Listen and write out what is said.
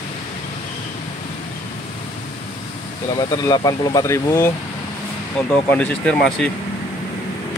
Kilometer 84.000. Untuk kondisi setir masih